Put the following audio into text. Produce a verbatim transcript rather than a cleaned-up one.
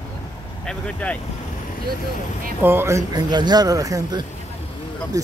Have a good day. O en, engañar a la gente.